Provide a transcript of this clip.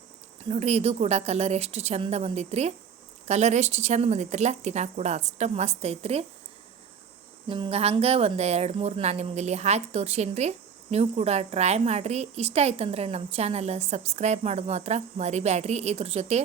ನೋಡಿರಿ, ಇದು ಕೂಡ ಕಲರ್ ಎಷ್ಟು ಚಂದ ಬಂದೈತ್ರಿ. ಕಲರ್ ಎಷ್ಟು ಚಂದ ಬಂದೈತ್ರಲ್ಲ, ತಿನ್ನಾಕ ಕೂಡ ಅಷ್ಟು ಮಸ್ತ್ ಐತ್ರಿ. ನಿಮ್ಗೆ ಹಂಗೆ ಒಂದು ಎರಡು ಮೂರು ನಾನು ನಿಮ್ಗೆ ಇಲ್ಲಿ ಹಾಕಿ ತೋರ್ಸೇನಿ ರೀ. ನೀವು ಕೂಡ ಟ್ರೈ ಮಾಡಿರಿ. ಇಷ್ಟ ಆಯ್ತಂದ್ರೆ ನಮ್ಮ ಚಾನಲ್ ಸಬ್ಸ್ಕ್ರೈಬ್ ಮಾಡೋದು ಮಾತ್ರ ಮರಿಬ್ಯಾಡ್ರಿ. ಇದ್ರ ಜೊತೆ.